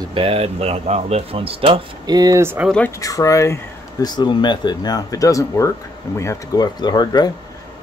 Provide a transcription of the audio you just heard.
Bad and all that fun stuff, is I would like to try this little method. Now, if it doesn't work and we have to go after the hard drive,